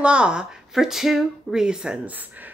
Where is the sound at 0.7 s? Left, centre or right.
Centre.